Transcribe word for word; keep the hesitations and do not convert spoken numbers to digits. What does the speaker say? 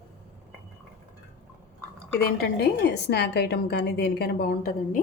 ఇదేంటంటే snack item కానీ దేనికైనా బాగుంటుందండి.